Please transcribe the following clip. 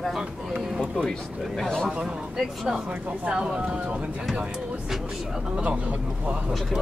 Porto is the next. Next stop is our beautiful city of 那种很花很。